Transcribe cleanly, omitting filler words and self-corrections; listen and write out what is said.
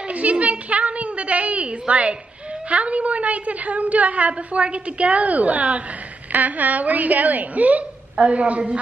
She's been counting the days. Like, how many more nights at home do I have before I get to go? Uh-huh. Where are you going? Oh, Mom, did you